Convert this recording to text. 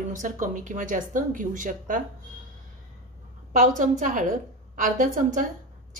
नुसार कमी किंवा जास्त घेऊ शकता. पाव चमचा हळद, अर्धा चमचा.